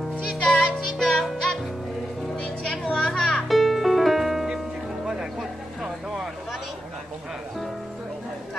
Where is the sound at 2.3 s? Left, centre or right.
Left.